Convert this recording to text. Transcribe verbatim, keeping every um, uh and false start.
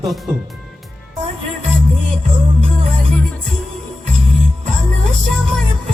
দত্ত। রাধে ও গোয়ালের ঝি, কলস আমার।